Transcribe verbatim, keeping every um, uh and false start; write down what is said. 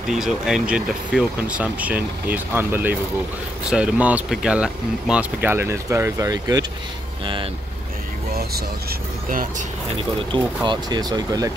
Diesel engine, the fuel consumption is unbelievable. So the miles per gallon, miles per gallon is very, very good. And there you are. So I'll just show you that. And you've got the door cards here, so you've got electric.